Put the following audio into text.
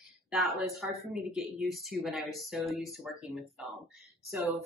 That was hard for me to get used to when I was so used to working with film. So